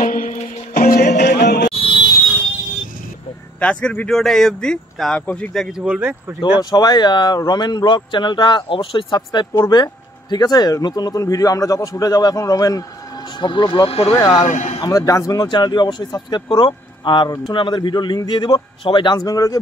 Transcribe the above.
তা আজকের ভিডিওটা এই অবধি। তা কৌশিক দা কিছু বলবে? কৌশিক তো সবাই রমেন ব্লগ চ্যানেলটা অবশ্যই সাবস্ক্রাইব করবে, ঠিক আছে? নতুন নতুন ভিডিও আমরা যত শুটে যাবো এখন রমেন সবগুলো ব্লগ করবে। আর আমাদের ডান্স বেঙ্গল চ্যানেলটি অবশ্যই সাবস্ক্রাইব করো। আর শুনে আমাদের ভিডিওর লিঙ্ক দিয়ে দিব, সবাই ডান্স বেঙ্গলকে।